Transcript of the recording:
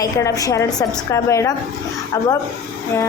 Like ചെയ്യണം, share ചെയ്യണം, subscribe ചെയ്യണം. അപ്പോൾ.